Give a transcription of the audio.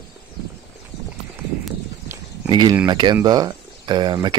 نيجي للمكان بقى. مكان.